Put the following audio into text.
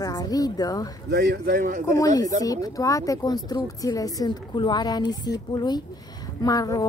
Aridă, cu un nisip, toate construcțiile sunt culoarea nisipului, maro.